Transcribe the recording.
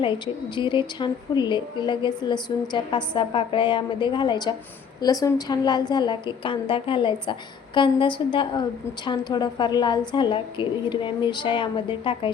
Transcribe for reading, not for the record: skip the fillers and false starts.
घालायचे. जिरे छान फुलले की लगेच लसूणच्या 5-6 पाकळ्या यामध्ये घालायच्या. लसूण छान लाल झाला की कांदा घालायचा. कांदासुद्धा छान थोडाफार लाल झाला की हिरव्या मिरच्या यामध्ये टाकायच्या.